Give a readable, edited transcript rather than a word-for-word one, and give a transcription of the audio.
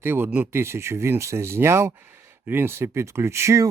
Одну тисячу. Він все зняв, він все підключив.